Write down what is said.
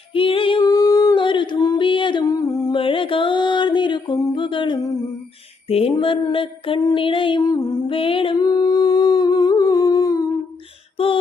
ഇഴയുന്നൊരു തുമ്പിയതും അഴകാർന്നിരു കൊമ്പുകളും തേൻവർണ്ണ കണ്ണിണയും വേണം.